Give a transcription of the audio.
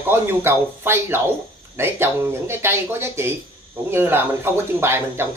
Có nhu cầu phay lỗ để trồng những cái cây có giá trị, cũng như là mình không có trưng bày, mình trồng.